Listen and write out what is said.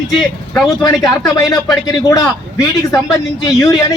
ప్రభుత్వానికి అర్థమైనప్పటికీ కూడా వీటికి సంబంధించి యూరియాని.